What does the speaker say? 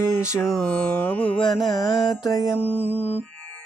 భువనత్రయం.